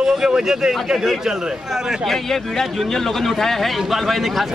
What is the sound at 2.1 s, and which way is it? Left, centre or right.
Speech, centre.